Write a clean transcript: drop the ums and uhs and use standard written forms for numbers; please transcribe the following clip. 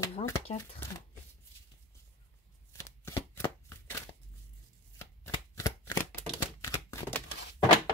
24.